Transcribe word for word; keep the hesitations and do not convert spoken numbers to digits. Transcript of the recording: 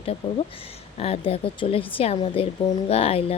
পরবো। আর দেখো চলে এসেছি আমাদের বনগাঁ আইলা।